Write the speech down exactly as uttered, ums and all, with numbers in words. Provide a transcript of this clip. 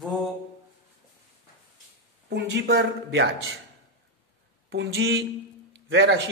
वो पूंजी पर ब्याज। पूंजी वह राशि।